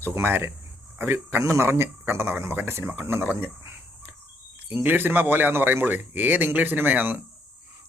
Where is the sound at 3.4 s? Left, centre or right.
Right.